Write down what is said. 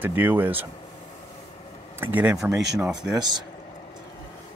To do is get information off this.